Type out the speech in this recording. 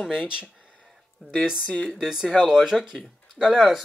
Desse relógio aqui. Galera,